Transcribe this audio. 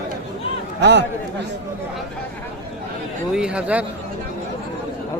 হ্যাঁ। 2000।